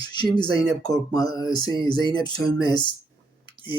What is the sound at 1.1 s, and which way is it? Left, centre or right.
Speech, centre.